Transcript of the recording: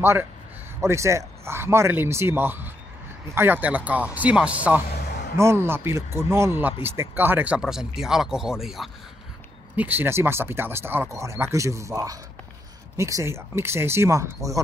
Oliko se Marlin Sima? Niin ajatelkaa, Simassa 0,0,8% alkoholia. Miksi siinä Simassa pitää olla sitä alkoholia? Mä kysyn vaan. Miksei Sima voi olla